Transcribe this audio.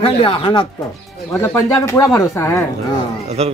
मतलब पंजा में पूरा भरोसा है। हाँ।